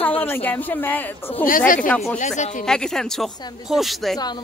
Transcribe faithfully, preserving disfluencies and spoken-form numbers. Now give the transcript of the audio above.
İnsanlarla gəlmişəm, mənə xoşdur, həqiqətən xoşdur. Həqiqətən çox xoşdur.